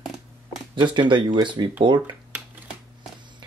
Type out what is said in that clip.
just in the USB port.